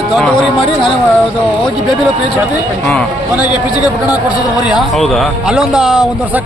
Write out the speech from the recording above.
ದೊಡ್ಡ ಊರಿ ಮಾಡಿ ನಾನು ಅದು ಹೋಗಿ ಬೇಬಿಲ ಪ್ರೈಸ್ ಹೊಡೆದು ಕೊನೆಗೆ ಪಿಜಿಗೆ ಪುಟ್ಟಣ ಕೊಡ್ಸಿದ್ರು ಊರಿಯ. ಹೌದಾ? ಅಲ್ಲೊಂದು ಒಂದು ವರ್ಷ.